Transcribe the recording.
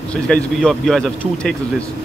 So you guys have two takes of this.